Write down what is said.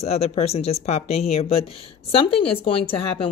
Other person just popped in here, but something is going to happen.